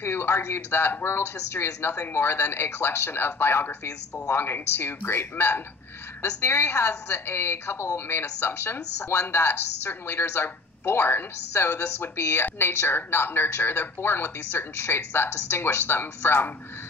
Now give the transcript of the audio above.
Who argued that world history is nothing more than a collection of biographies belonging to great men. This theory has a couple main assumptions. One, that certain leaders are born, so this would be nature, not nurture. They're born with these certain traits that distinguish them from